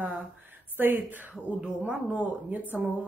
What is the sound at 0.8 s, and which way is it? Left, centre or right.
Speech, right.